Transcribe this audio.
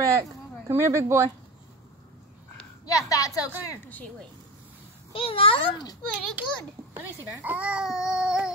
Rick. Come here, big boy. Yeah, fatso, come here. See, wait. Hey, that looks pretty good. Let me see, Bear.